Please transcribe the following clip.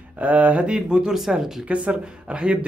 هذه البذور سهلة الكسر، راح يبدا.